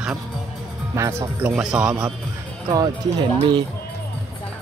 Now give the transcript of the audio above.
ครับ มาลงมาซ้อมครับ ก็ที่เห็นมี